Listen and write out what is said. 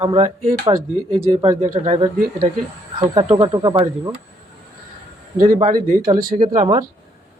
আমরা এই পাশ দিয়ে, এই যে এই পাশ দিয়ে একটা ড্রাইভার দিয়ে এটাকে হালকা টোকা টোকা বাড়ি দিব। যদি বাড়ি দিই তাহলে সেক্ষেত্রে আমার